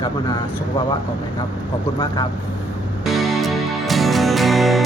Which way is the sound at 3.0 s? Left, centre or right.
Centre.